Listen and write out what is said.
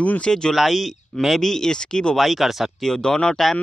जून से जुलाई में भी इसकी बुवाई कर सकते हो। दोनों टाइम।